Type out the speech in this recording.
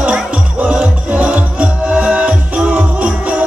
وجب الشكر.